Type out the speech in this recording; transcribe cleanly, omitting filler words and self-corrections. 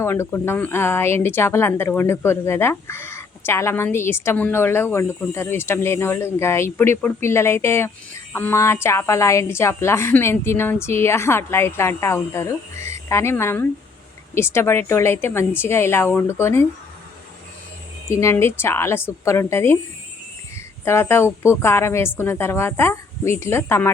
వండుకుంటాం. ఎండు చేపలు అందరూ వండుకోరు కదా. చాలామంది ఇష్టం ఉన్న వాళ్ళు వండుకుంటారు, ఇష్టం లేని వాళ్ళు ఇంకా ఇప్పుడు పిల్లలైతే అమ్మ చేపల ఎండు చేపల మేము తినంచి అట్లా ఇట్లా అంటూ ఉంటారు. కానీ మనం ఇష్టపడేటోళ్ళు అయితే మంచిగా ఇలా వండుకొని తినండి, చాలా సూపర్ ఉంటుంది. తర్వాత ఉప్పు కారం వేసుకున్న తర్వాత వీటిలో టమాటా.